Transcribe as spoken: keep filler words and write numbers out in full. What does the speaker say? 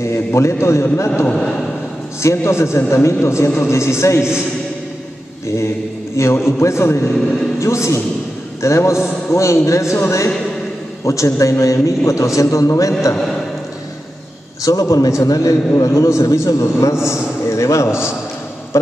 Eh, boleto de ornato, ciento sesenta mil doscientos dieciséis. Eh, impuesto del U C I, tenemos un ingreso de ochenta y nueve mil cuatrocientos noventa. Solo por mencionarle algunos servicios los más elevados.